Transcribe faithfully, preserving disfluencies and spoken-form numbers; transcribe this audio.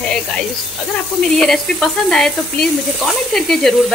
है गाइस, अगर आपको मेरी ये रेसिपी पसंद आए तो प्लीज़ मुझे कमेंट करके ज़रूर।